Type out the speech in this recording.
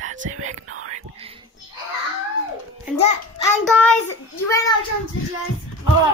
That's it, we're ignoring. And guys, you went out John's videos. Alright.